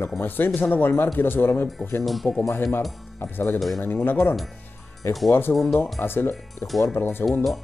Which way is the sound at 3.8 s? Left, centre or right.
Left.